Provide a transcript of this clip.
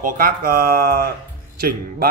Có các chỉnh.